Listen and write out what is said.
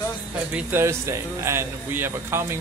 Happy Thursday, and we have a coming.